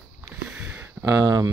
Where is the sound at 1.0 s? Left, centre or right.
Right.